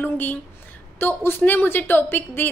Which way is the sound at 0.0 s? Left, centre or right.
Left.